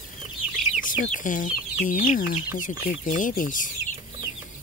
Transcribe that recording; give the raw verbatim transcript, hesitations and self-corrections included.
It's okay. Yeah, those are good babies.